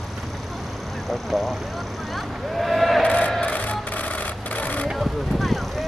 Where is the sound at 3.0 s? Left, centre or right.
Left.